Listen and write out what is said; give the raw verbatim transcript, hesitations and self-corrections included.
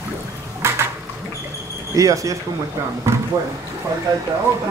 Y así es como estamos. Bueno, falta esta otra.